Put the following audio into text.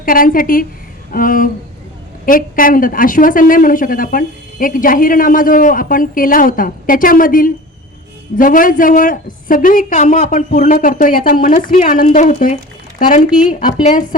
करांसाठी एक काय म्हणतात, आश्वासन नाही म्हणू शकत आपण, एक जाहीरनामा जो आपण केला होता त्याच्यामधील जवळजवळ सगळी कामं आपण पूर्ण करतोय, याचा मनस्वी आनंद होतोय. कारण की आपल्या.